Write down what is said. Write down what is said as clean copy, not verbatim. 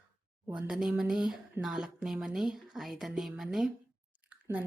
ಒಂದನೇ ಮನೆ, ನಾಲ್ಕನೇ ಮನೆ, ಐದನೇ ಮನೆ.